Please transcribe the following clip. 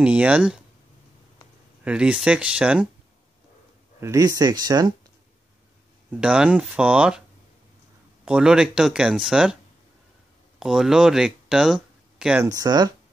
Resection done for colorectal cancer.